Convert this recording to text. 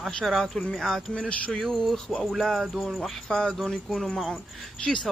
العشرات والمئات من الشيوخ وأولادهم وأحفادهم يكونوا معهم. شي.